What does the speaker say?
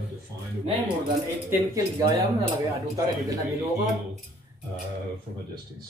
Ne, more than 18 kills. Gaya mo nalagay adong tare, di na bilukan. From a distance.